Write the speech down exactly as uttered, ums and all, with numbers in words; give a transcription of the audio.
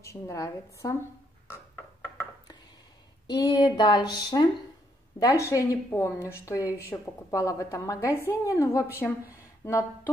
Очень нравится. И дальше. Дальше я не помню, что я еще покупала в этом магазине. Ну, в общем, на